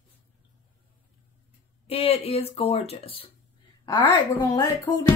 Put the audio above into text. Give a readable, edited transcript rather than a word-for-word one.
It is gorgeous. All right, we're going to let it cool down.